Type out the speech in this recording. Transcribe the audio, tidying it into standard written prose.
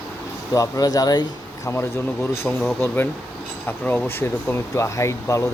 তো আপনারা যারাই খামারের জন্য গরু সংগ্রহ করবেন, আপনারা অবশ্যই এরকম একটু হাইট ভালো।